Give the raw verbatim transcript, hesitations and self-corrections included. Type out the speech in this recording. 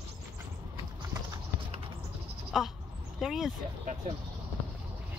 Oh, there he is. Yeah, that's him.